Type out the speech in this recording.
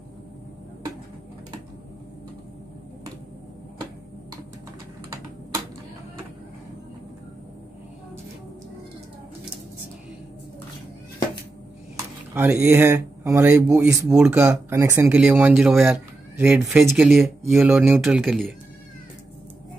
और ये है हमारा इस बोर्ड का कनेक्शन के लिए 10 wire, red phase के लिए, येलो न्यूट्रल के लिए।